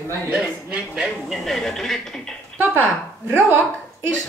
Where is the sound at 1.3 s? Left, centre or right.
Centre.